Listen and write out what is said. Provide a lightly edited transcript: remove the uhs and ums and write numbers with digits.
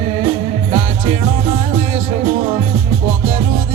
દાચેણોના દેશમાં કોંગરુ.